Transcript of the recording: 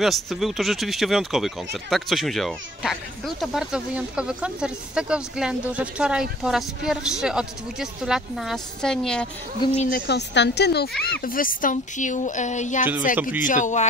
Natomiast był to rzeczywiście wyjątkowy koncert, tak? Co się działo? Tak, był to bardzo wyjątkowy koncert z tego względu, że wczoraj po raz pierwszy od 20 lat na scenie gminy Konstantynów wystąpił Jacek Dziołak.